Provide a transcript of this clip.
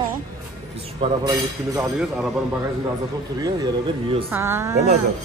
Biz şu para falan gittiğimizde alıyoruz. Arabanın bagajında Azat oturuyor. Yere ver yiyoruz. Ha. Değil mi Azat?